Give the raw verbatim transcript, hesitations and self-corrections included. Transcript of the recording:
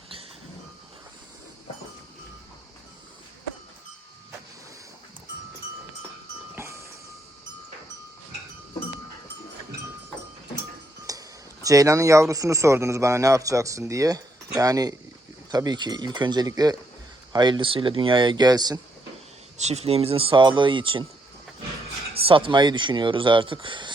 Ceylan'ın yavrusunu sordunuz bana ne yapacaksın diye. Yani tabii ki ilk öncelikle hayırlısıyla dünyaya gelsin. Çiftliğimizin sağlığı için satmayı düşünüyoruz artık.